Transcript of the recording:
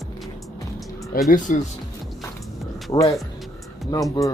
And this is rack number